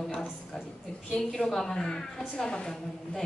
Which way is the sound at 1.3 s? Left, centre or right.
Centre.